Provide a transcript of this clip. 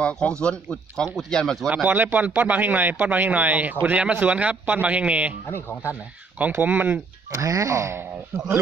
ของสวนของอุทยานบ้านสวน อ่ะป้อนเลยป้อนป้อนบางเฮงหน่อยป้อนบางเฮงหน่อยอุทยานบ้านสวนครับป้อนบางเฮงเน่ อันนี้ของท่านไหน ของผมมัน อ๋อ